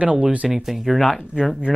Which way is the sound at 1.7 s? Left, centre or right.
Centre.